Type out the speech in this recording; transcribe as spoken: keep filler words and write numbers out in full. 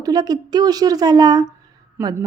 तुला किती उशीर झाला? मधमा.